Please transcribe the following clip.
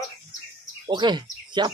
Oke, siap.